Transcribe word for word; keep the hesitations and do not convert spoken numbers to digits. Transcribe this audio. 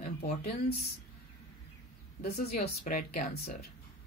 Importance. This is your spread, Cancer.